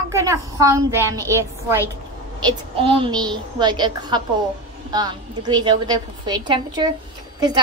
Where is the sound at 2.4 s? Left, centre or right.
Right.